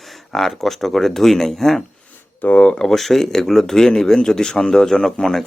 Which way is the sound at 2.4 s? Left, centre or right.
Left.